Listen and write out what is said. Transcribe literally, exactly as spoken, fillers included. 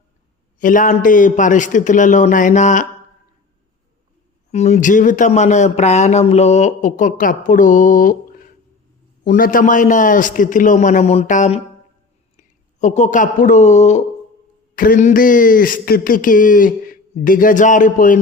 ఎలాంటి పరిస్థితులలోనైనా జీవితం అనే ప్రయాణంలో ఒక్కొక్కప్పుడు ఉన్నతమైన స్థితిలో మనం ఉంటాం. ఒక్కొక్కప్పుడు క్రింది స్థితికి దిగజారిపోయిన.